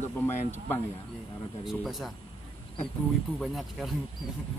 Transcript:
Untuk pemain Jepang ya, karena dari Tsubasa. Ibu-ibu banyak sekarang.